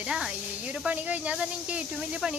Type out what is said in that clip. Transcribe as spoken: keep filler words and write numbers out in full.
ഈ ഒരു പണി കഴിഞ്ഞാൽ തന്നെ എനിക്ക് ഏറ്റവും വലിയ പണി.